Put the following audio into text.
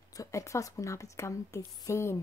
So etwas habe ich gar nicht gesehen.